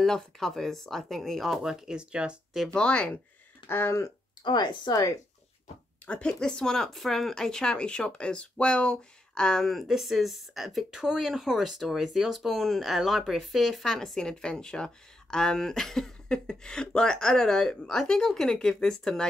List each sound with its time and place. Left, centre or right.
0.0 s speech: centre
1.6 s speech: centre
2.0 s speech: right
2.7 s speech: left
3.6 s speech: left
6.2 s speech: centre
9.8 s speech: centre
10.9 s speech: centre
13.9 s speech: centre